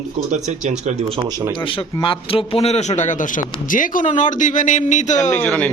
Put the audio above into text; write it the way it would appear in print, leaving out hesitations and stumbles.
কবুতর চেঞ্জ করে দিব, সমস্যা নাই। দর্শক, মাত্র 1500 টাকা। দর্শক, যে কোনো নর দিবেন, এমনি তো এমনি জোড়া।